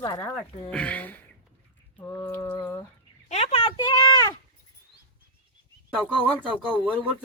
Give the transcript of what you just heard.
बरा वाटेल हो. ए पावट्या. चौका वर, चौका वर वर.